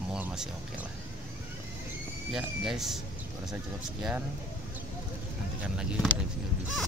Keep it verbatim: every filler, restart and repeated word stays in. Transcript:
Mall masih oke lah. Ya guys, rasa cukup sekian. Nantikan lagi review-review.